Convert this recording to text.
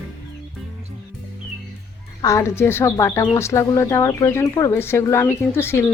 আর যেসব বাটা মশলাগুলো দেওয়ার প্রয়োজন পড়বে সেগুলো আমি কিন্তু শিল।